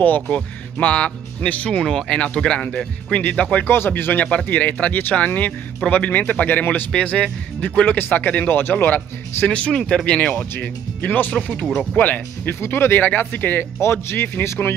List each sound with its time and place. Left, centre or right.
0.0 s speech: left
3.5 s speech: left
6.9 s speech: centre
9.5 s speech: centre
9.8 s speech: centre
10.0 s speech: centre
12.5 s speech: left